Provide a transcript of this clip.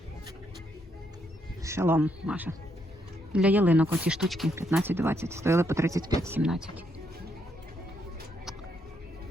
Шалом, Маша. Для ялинок оці штучки 15-20, стоїли по 35-17.